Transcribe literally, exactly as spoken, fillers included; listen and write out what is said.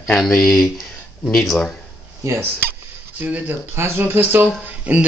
And the needler. Yes. So you get the plasma pistol and